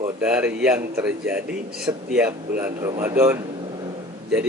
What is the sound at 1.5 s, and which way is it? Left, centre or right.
Speech, right.